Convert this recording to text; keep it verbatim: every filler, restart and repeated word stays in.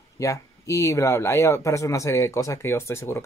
Ya. Y bla, bla, bla. Ahí aparece una serie de cosas que yo estoy seguro que